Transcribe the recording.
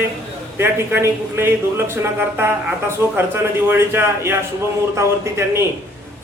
त्या ठिकाणी कुठलेही दुर्लक्ष न करता आता स्वखर्चानं दिवाळीच्या या शुभमुहूर्तावरती त्यांनी.